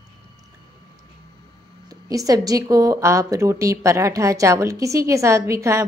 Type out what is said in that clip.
इस सब्जी को आप रोटी, पराठा, चावल किसी के साथ भी खाएं।